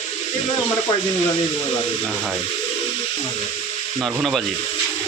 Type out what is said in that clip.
এগুলো মানে কয়েকদিন উড়ালেই রুমে বাজে। হয় নরঘোনাবাজির।